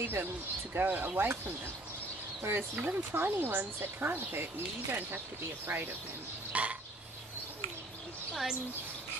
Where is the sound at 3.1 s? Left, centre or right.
Right.